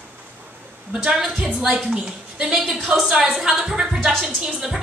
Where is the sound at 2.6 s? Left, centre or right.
Centre.